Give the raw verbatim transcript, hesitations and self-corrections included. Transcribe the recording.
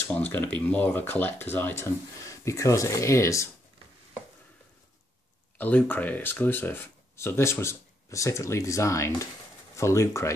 One's going to be more of a collector's item because it is a Loot Crate exclusive. So this was specifically designed for Loot Crate.